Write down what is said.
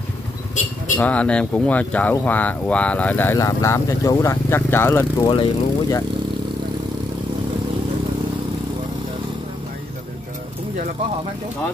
Đó, anh em cũng chở quà lại để làm đám cho chú đó, chắc chở lên chùa liền luôn quý vị. Cũng giờ là có hòm anh chú.